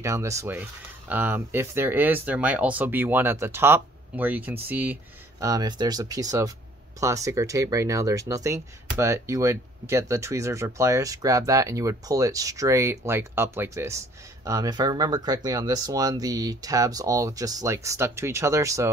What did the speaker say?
Down this way. If there is, there might also be one at the top where you can see if there's a piece of plastic or tape. Right now there's nothing, but you would get the tweezers or pliers, grab that, and you would pull it straight like up like this. If I remember correctly on this one, the tabs all just like stuck to each other, so.